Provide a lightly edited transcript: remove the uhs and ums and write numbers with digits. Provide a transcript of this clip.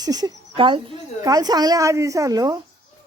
काल काल सांगलें, आज विसरलो.